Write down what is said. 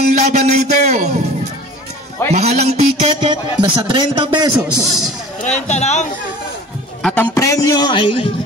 Laban na ito. Mahal ang ticket, nasa 30 pesos. 30 lang. At ang premyo ay